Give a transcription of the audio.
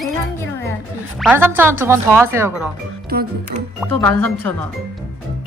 계산기로 해야지. 13,000원 두 번 더 하세요, 그럼. 또 13,000원.